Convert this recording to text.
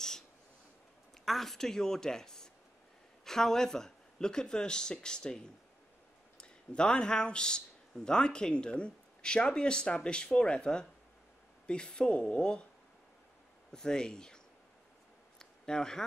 After your death. However, look at verse 16. Thine house and thy kingdom shall be established forever before thee. Now, how